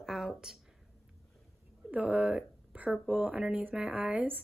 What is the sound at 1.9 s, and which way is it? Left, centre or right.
Speech, right.